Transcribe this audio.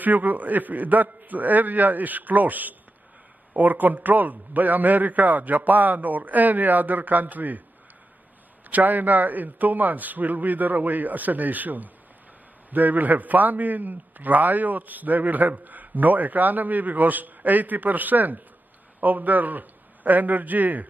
If that area is closed or controlled by America, Japan, or any other country, China in 2 months will wither away as a nation. They will have famine, riots, they will have no economy because 80% of their energy